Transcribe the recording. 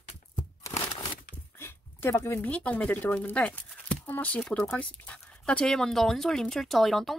대박, 여기 미니 떡매들이 들어있는데 하나씩 보도록 하겠습니다. 일단 제일 먼저 은솔님 출처 이런.